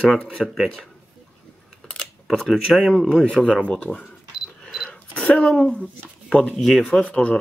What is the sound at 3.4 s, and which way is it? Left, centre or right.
Speech, centre.